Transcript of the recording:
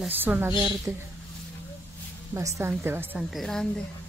La zona verde, bastante, bastante grande.